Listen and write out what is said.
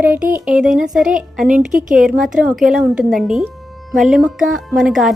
Variety ఏదైనా సరే అన్నింటికీ కేర్ మాత్రం ఒకేలా ఉంటుందండి. మల్లె మొక్క మన